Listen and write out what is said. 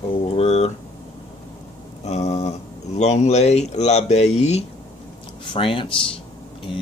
Over Longwy-l'Abbaye, France,